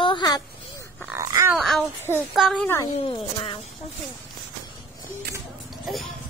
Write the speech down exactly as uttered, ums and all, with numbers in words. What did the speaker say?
ครับ เอาเอาถือกล้องให้หน่อยมา